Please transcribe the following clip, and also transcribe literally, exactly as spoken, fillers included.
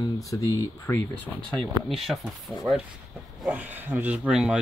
To the previous one. Tell you what, let me shuffle forward. Let me just bring my